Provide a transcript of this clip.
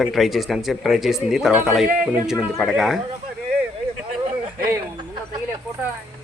Try చేసింది, ఎంతసేపు try చేసింది. తర్వాత అలా ఎక్కువ నుంచి ఉంది పడగ.